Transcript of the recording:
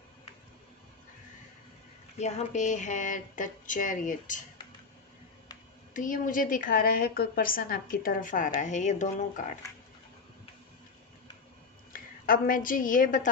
यहाँ पे है the chariot. तो ये मुझे दिखा रहा है कोई पर्सन आपकी तरफ आ रहा है, ये दोनों कार्ड। अब मैं जी ये बता